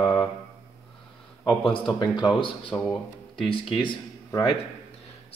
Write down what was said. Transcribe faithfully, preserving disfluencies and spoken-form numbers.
Open, stop and close, so these keys, right?